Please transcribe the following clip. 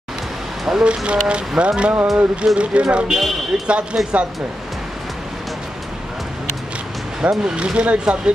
Hello ma'am. Ma'am ma'am रुकिए रुकिए ma'am, ma'am एक साथ में, एक साथ में मैम रुकिए ना, एक साथ।